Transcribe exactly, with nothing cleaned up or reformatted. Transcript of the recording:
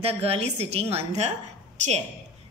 The girl is sitting on the chair.